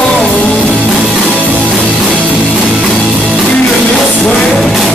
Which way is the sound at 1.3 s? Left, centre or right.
Right.